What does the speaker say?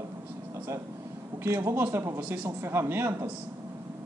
Para vocês, tá certo? O que eu vou mostrar para vocês são ferramentas.